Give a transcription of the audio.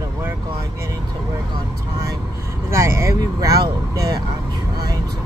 To work on getting to work on time. It's like every route that I'm trying to